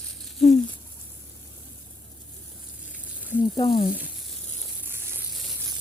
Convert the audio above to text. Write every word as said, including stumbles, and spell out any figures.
อืม มันต้อง